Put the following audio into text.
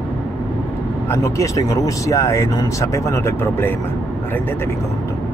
Hanno chiesto in Russia e non sapevano del problema, rendetevi conto.